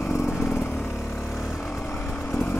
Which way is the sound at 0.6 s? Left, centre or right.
Left.